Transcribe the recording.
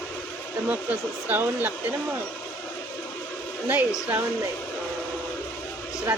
तर मग कसं श्रावण लागते ना मग. नाही, श्रावण नाही, श्राद्ध.